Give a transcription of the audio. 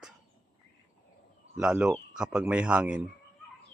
Lalo kapag may hangin.